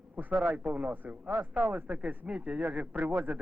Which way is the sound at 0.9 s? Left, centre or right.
Right.